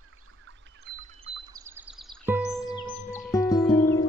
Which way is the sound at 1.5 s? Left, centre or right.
Centre.